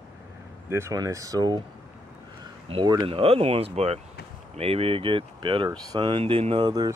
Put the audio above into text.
This one is so more than the other ones, but maybe it gets better sun than others.